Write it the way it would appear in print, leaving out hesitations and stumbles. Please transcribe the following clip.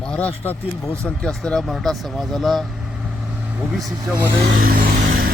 महाराष्ट्रातील बहुसंख्य असलेल्या मराठा समाजाला ओबीसीच्यामध्ये.